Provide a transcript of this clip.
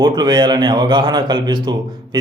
ఓట్లు వేయాలనే అవగాహన కల్పిస్తూ.